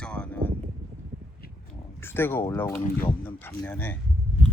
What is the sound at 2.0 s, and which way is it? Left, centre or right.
Speech, centre.